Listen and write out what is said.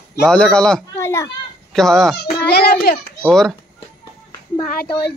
लाल या काला? काला। क्या खाया? और? भात और।